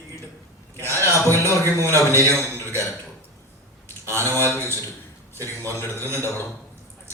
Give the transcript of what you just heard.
ഞാൻ രാപ്പകലിൽ വർക്ക് ചെയ്യുമ്പോൾ അഭിനയിക്കാൻ വന്നിട്ടൊരു ക്യാരക്ടർ ആനവാൽ ചോദിച്ചിട്ട് സലീംകുമാറിന്റെ അടുത്ത് ഉണ്ടാവണം.